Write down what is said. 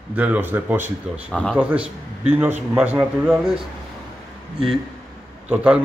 De los depósitos. Entonces, vinos más naturales y totalmente.